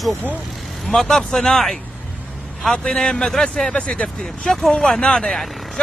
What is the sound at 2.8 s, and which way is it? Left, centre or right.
Speech, centre.